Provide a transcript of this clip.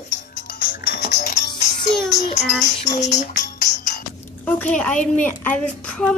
Silly Ashley. Okay, I admit I was probably